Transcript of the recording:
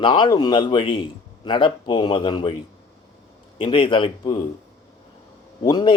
நாளும் நல்வழி நடப்போம் அதன் வழி. இன்றைய தலைப்பு, உன்னை.